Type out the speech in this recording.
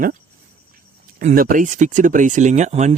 இந்த price fixed price இல்லைங்க. வண்டி.